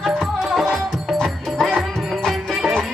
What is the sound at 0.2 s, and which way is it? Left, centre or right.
Music, centre.